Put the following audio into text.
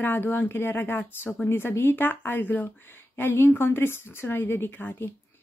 Grado anche del ragazzo con disabilità al GLO e agli incontri istituzionali dedicati.